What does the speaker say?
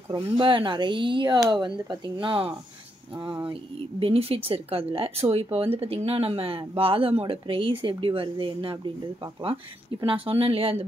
ரொம்ப நிறைய வந்து பார்த்திங்கன்னா பெனிஃபிட்ஸ் இருக்குது அதில். ஸோ இப்போ வந்து பார்த்திங்கன்னா நம்ம பாதாமோட ப்ரைஸ் எப்படி வருது என்ன அப்படின்றது பார்க்கலாம். இப்போ நான் சொன்னேன் இல்லையா, இந்த